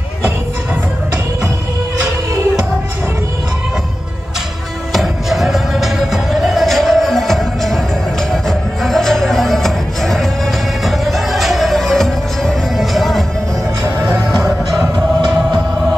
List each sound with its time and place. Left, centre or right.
4.9 s music: centre